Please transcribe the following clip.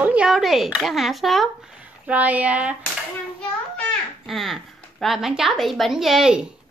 Uống vô đi cho hạ sốt. Rồi rồi bạn chó bị bệnh gì?